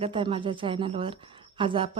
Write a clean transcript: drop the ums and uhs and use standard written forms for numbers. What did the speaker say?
स्वागत आहे माझ्या चॅनलवर. आज आपण